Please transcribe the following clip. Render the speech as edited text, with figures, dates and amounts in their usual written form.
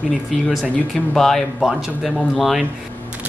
Minifigures, and you can buy a bunch of them online.